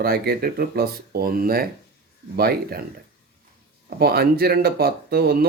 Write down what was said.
Bracket ഇട്ട് plus 1/2. അപ്പോൾ 5 2 10, 1.